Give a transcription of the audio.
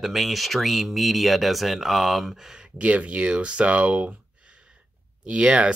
The mainstream media doesn't give you. So yeah.